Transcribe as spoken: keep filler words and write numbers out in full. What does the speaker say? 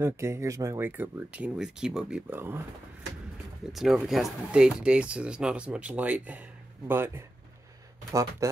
Okay, here's my wake-up routine with Kibo Bibo. It's an overcast day today, so there's not as much light, but pop that.